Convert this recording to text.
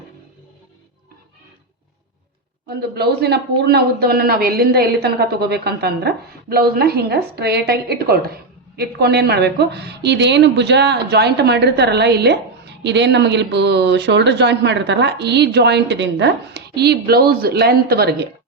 ಒಂದು ಬ್ಲೌಸಿನ ಪೂರ್ಣ ಉದ್ದವನ್ನು ನಾವು ಎಲ್ಲಿಂದ ಎಲ್ಲಿ ತನಕ ತೊಗೋಬೇಕಂತಂದ್ರೆ ಬ್ಲೌಸ್ನ ಹಿಂಗೆ ಸ್ಟ್ರೇಟಾಗಿ ಇಟ್ಕೊಳ್ರಿ. ಇಟ್ಕೊಂಡು ಏನು ಮಾಡಬೇಕು, ಇದೇನು ಭುಜ ಜಾಯಿಂಟ್ ಮಾಡಿರ್ತಾರಲ್ಲ ಇಲ್ಲಿ, ಇದೇನು ನಮಗೆ ಇಲ್ಲಿ ಶೋಲ್ಡರ್ ಜಾಯಿಂಟ್ ಮಾಡಿರ್ತಾರಲ್ಲ, ಈ ಜಾಯಿಂಟ್ದಿಂದ ಈ ಬ್ಲೌಸ್ ಲೆಂತ್ವರೆಗೆ.